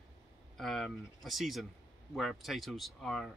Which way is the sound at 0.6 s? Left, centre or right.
Centre.